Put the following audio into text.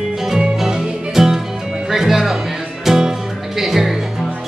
Crank that up, man. I can't hear you.